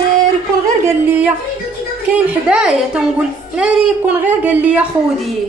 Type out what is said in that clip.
يكون غير قال لي كاين حدايا، تنقول ناري يكون غير قال لي خودي.